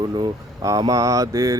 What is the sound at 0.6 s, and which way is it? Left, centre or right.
Speech, right.